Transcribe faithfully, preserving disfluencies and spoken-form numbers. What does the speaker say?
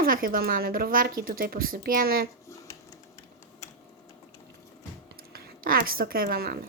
Chyba mamy. Browarki tutaj posypiemy. Tak, sto kewa mamy.